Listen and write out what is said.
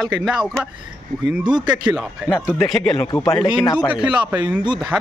ना, ओकरा हिंदू के खिलाफ है। ना तू देखे गेलहो कि उ पढ़ले कि ना पढ़ले? हिंदू के खिलाफ है, हिंदू धर्म।